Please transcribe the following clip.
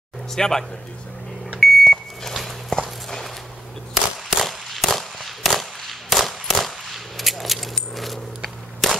Stand by. Is that decent? It's.